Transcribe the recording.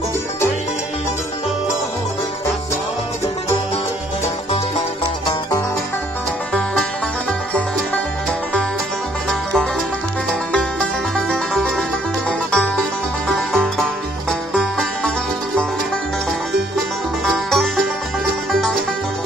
Praise the Lord, I saw the light.